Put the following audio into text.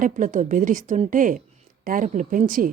టారిఫ్లతో బెదిరిస్తుంటే టారిఫ్లు పెంచి.